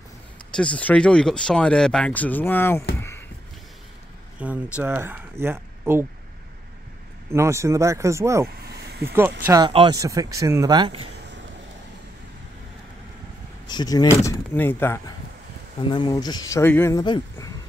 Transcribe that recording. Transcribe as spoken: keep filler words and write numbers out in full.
It is a three door. You've got side airbags as well. And uh, yeah, all nice in the back as well. You've got uh, Isofix in the back, should you need, need that. And then we'll just show you in the boot.